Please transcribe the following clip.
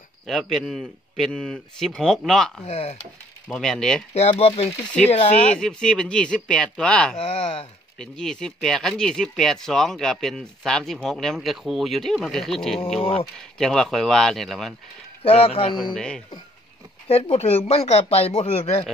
แล้วเป็น 16 เนาะ เออ บ่แม่นเด้ แต่บ่เป็น 14 ละ 14 14 เป็น 28 ตัว เออ เป็น 28 คัน 28 สองก็เป็น 36 เนี่ย มันก็คู่อยู่เด้ มันก็คือถืกอยู่ว่ะ จังว่าข่อยว่านี่ล่ะมัน แต่ว่าคันเฮ็ดบ่ถืกมันก็ไปบ่ถืกเด้